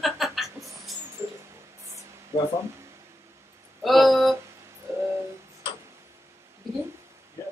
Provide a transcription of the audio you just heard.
Where from? Beginning? Yeah.